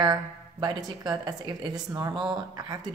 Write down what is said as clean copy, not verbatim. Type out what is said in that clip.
Buy the ticket as if it is normal. I have to.